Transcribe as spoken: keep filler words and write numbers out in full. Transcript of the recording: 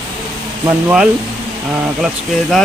Manual, ah, clutch pedal.